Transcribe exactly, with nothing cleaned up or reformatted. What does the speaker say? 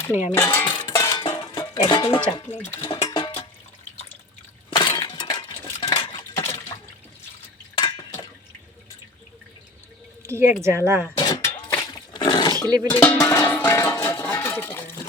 নেই, আমি আছি, একদমই চাপ নেই। কি এক জ্বালা, ছেলেপেলে যেতে পারে না।